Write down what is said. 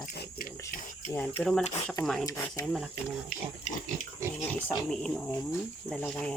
Sa itlog siya. Ayan. Pero malakas siya kumain, guys. Ayan, malaki na nga siya. Ayan, yung isa umiinom. Dalawa yan.